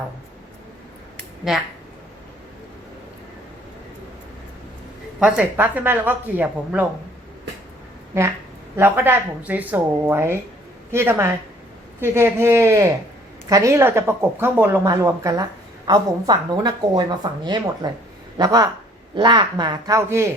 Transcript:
เนี่ย พอเสร็จปั๊บใช่ไหมเราก็เกลี่ยผมลง เนี่ย เราก็ได้ผมสวยๆที่ทำไม ที่เท่ๆคราวนี้เราจะประกบข้างบนลงมารวมกันละเอาผมฝั่งนู้นนะโกยมาฝั่งนี้ให้หมดเลย แล้วก็ลากมาเท่าที่